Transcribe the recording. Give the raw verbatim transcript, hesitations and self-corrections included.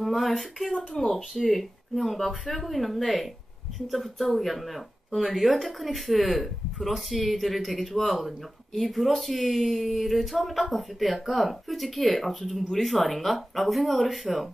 정말 스킬 같은 거 없이 그냥 막 쓸고 있는데 진짜 붓자국이 안 나요. 저는 리얼 테크닉스 브러쉬들을 되게 좋아하거든요. 이 브러쉬를 처음에 딱 봤을 때 약간 솔직히 아, 저 좀 무리수 아닌가? 라고 생각을 했어요.